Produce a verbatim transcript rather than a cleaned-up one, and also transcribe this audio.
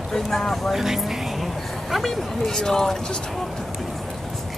Three Mile What am I saying? I mean, just talk, just talk to the people.